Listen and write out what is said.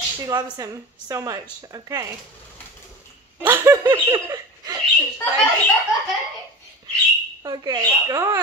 She loves him so much. Okay. She's like, okay, go on.